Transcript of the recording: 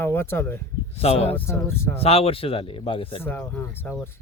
सहावा चालू आहे. सहावा. 6 वर्ष झाले बागेसाठी. 6, हां, 6 वर्ष.